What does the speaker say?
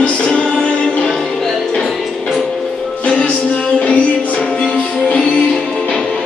This time, there's no need to be afraid.